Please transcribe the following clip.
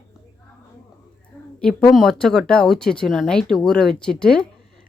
இப்போ மொச்சக்கொட்டை அவிச்சி வச்சுக்கணும். நைட்டு ஊற வச்சுட்டு.